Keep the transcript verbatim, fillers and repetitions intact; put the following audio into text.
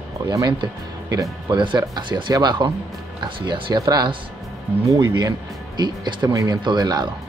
Obviamente, miren, puede hacer hacia hacia abajo, hacia hacia atrás, muy bien, y este movimiento de lado.